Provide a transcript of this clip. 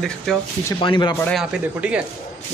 देख सकते हो पीछे पानी भरा पड़ा है यहाँ पे, देखो, ठीक है।